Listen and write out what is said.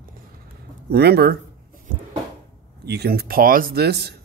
Remember, you can pause this.